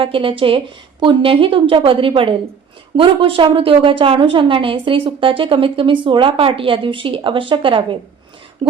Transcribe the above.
केल्याचे पुण्यही तुमच्या पदरी पडेल. गुरुपुष्यामृत योगाच्या अनुषंगाने श्री सुक्ताचे कमीत कमी 16 पाठ या दिवशी अवश्य करावेत.